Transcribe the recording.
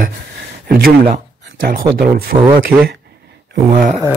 الجملة نتاع الخضر والفواكه.